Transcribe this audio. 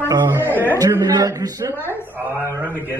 Do you remember that, Christian? I remember getting.